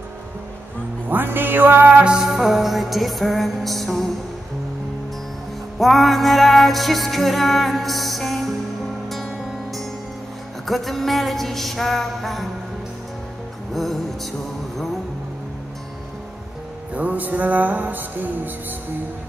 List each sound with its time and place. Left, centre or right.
1.0 s music: right
1.9 s music: right
2.1 s music: centre
5.8 s music: centre
13.7 s music: centre
16.9 s music: right